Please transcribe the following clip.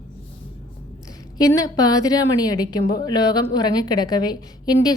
ഇന്ന് പാതിരാമണിയടിക്കുമ്പോൾ ലോകം ഉറങ്ങിക്കിടക്കവേ ഇന്ത്യ.